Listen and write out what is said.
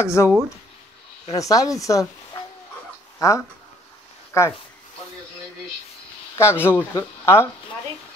Как зовут? Красавица? А? Как? Как зовут? А? Марика.